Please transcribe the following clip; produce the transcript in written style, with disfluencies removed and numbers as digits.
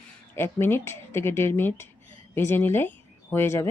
1 minute থেকে 1.5 minute ভেজে নিলেই হয়ে যাবে।